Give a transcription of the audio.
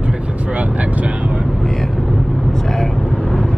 Driving for an extra hour. Yeah. So.